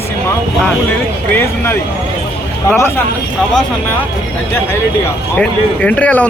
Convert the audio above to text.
Cinema మామూలు లేదు, craze ఉన్నది. ప్రభాస్ అన్న అయితే హైలైట్ గా మామూలు లేదు. ఎంట్రీ ఎలా ఉంది?